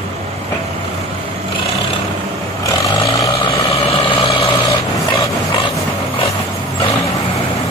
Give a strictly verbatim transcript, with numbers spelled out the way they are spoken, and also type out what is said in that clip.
(no speech)